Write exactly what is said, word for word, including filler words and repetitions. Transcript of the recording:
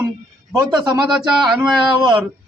बौद्ध समाजाच्या अनुयायावर.